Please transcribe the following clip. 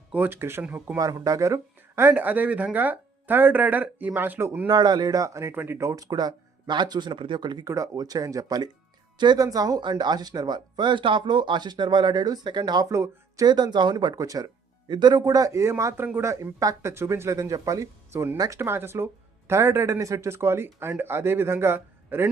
Coach Krishnan Kumar Hooda గారు. And అదేవిధంగా third rider ఈ మ్యాచ్లో ఉన్నాడా లేడా అనేటువంటి డౌట్స్ కూడా మ్యాచ్ చూసిన ప్రతి ఒక్కరికి కూడా వచ్చాయని చెప్పాలి. చేతన్ సాహు అండ్ ఆశిష్ నర్వాల్. ఫస్ట్ హాఫ్లో ఆశిష్ నర్వాల్ ఆడాడు, సెకండ్ హాఫ్లో చేతన్ సాహుని పట్టుకొచ్చారు. ఇద్దరు కూడా ఏ మాత్రం కూడా ఇంపాక్ట్ చూపించలేదని చెప్పాలి. సో నెక్స్ట్ మ్యాచెస్లో థర్డ్ రైడర్ని సెట్ చేసుకోవాలి. అండ్ అదేవిధంగా